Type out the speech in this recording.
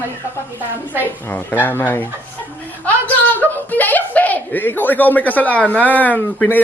Ipapakita kami sa'yo. Oh, tara, May. Aga, aga mo pinaiyak, be! Eh, ikaw may kasalanan. Pinaiyak.